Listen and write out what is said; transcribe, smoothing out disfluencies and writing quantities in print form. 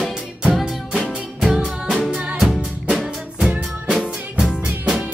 Baby boy, then we can go all night. 'Cause I'm 0 to 60.